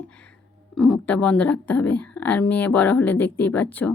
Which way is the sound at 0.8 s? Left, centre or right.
Centre.